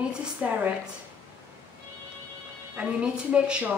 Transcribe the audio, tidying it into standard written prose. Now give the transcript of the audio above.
You need to stir it and you need to make sure